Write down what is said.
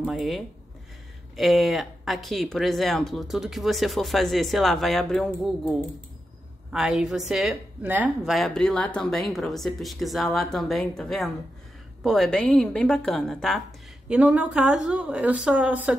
Aí. Aqui, por exemplo, tudo que você for fazer, sei lá, vai abrir um Google. Aí você, né, vai abrir lá também, para você pesquisar lá também, tá vendo? Pô, é bem, bem bacana, tá? E no meu caso, eu só